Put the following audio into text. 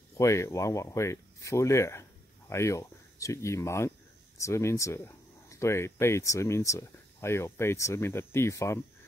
往往会忽略，还有去隐瞒殖民者对被殖民者还有被殖民的地方。